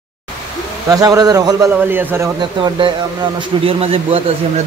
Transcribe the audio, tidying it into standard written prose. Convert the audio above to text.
তো আশা করা যায় হকল ভালা ভালি আছো। আর এখন দেখতে পারলে আমরা আমার স্টুডিওর মাঝে বুয়াত আছি, আমরা।